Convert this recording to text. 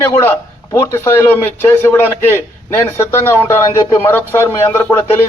కూడా పూర్తి స్థాయిలో మీకు చేసి ఇవ్వడానికి నేను సిద్ధంగా ఉంటానని చెప్పి మరొకసారి మీ అందరు కూడా.